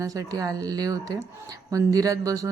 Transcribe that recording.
आले होते. मंदिरात बसून.